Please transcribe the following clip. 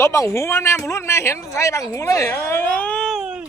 ตบบังหูมันแม่บุรุษแม่เห็นใส่บังหูเลยเออ